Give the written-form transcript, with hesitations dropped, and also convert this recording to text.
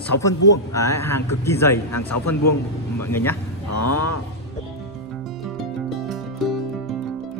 6 phân vuông. Đấy, hàng cực kỳ dày, hàng 6 phân vuông mọi người nhá. Đó.